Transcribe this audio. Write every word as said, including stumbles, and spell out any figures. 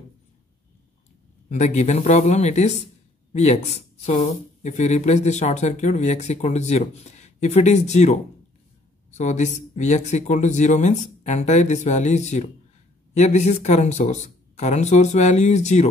In the given problem it is V X. So if we replace the short circuit, V X equal to zero. If it is zero, so this V X equal to zero means entire this value is zero. Here this is current source. Current source value is zero.